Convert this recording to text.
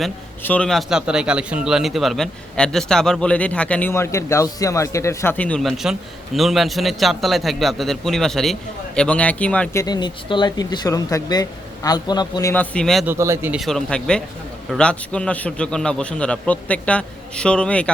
শোরুমে আসলে আপনারা এই কালেকশনগুলো নিতে পারবেন। অ্যাড্রেসটা আবার বলে দিই, ঢাকা নিউ মার্কেট, গাউসিয়া মার্কেটের সাথেই নূর ম্যানশন। নূর ম্যানশনের চারতলায় থাকবে আপনাদের পূর্ণিমা শাড়ি এবং একই মার্কেটে নিচতলায় তিনটি শোরুম থাকবে, আলপনা, পূর্ণিমা, সিমে। দোতলায় তিনটি শোরুম থাকবে, রাজকন্যা, সূর্যকন্যা, বসুন্ধরা। প্রত্যেকটা শোরুমে এই।